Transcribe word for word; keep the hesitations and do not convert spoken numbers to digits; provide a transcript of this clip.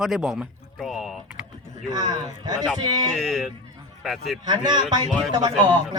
เขาได้บอกไหม ก็ อยู่ระดับที่ แปดสิบ หันหน้าไปทิศตะวันออก